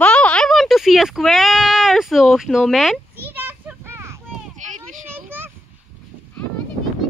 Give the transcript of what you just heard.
Wow, I want to see a square so snowman. See, that's a square. I want to make a